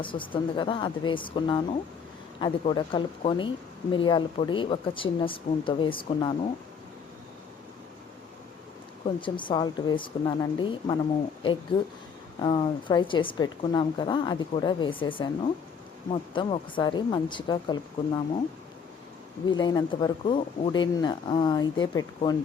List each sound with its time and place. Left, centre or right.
0.0 s a woman's voice: centre
9.2 s a woman's voice: centre
12.4 s a woman's voice: centre
19.5 s a woman's voice: centre